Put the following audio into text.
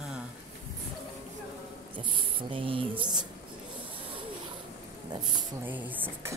The fleas. The fleas have